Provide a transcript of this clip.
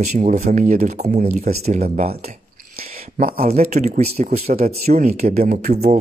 Singola famiglia del comune di Castellabate. Ma al netto di queste constatazioni che abbiamo più volte